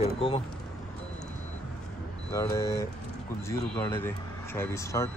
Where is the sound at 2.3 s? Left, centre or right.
Centre.